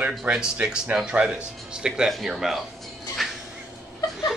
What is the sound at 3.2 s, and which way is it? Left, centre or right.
Cat, centre.